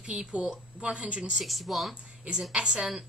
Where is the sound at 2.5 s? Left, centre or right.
Right.